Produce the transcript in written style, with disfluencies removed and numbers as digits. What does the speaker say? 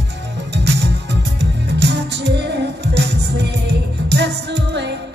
Captured effortlessly, that's the way.